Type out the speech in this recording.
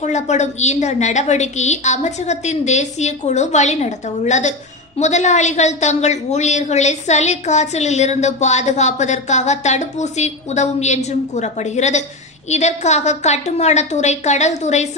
மேற்கொள்ளப்படும் இந்த நடவடிக்கையை அமைச்சகத்தின் தேசிய குழு வழிநடத்தவுள்ளது. முதலாளிகள் தங்கள் ஊழியர்களை சளி காய்ச்சலில் இருந்து பாதுகாப்பதற்காக தடுப்பூசி உதவும் என்றும் கூறப்படுகிறது. இதற்காக கட்டுமானத்துறை, கடல் துறை,